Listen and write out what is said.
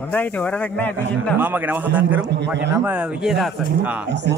හොඳයි ඉතින් වරදක් නෑ ඉතින් ඉන්නවා. මාමගේ නම සඳහන් කරමු. මගේ නම විජේදාස.